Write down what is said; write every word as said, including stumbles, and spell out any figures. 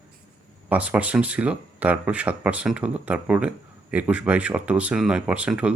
পাঁচ পার্সেন্ট ছিল, তারপর সাত পার্সেন্ট হলো, তারপরে একুশ বাইশ অর্থ বছরে নয় পার্সেন্ট হলো।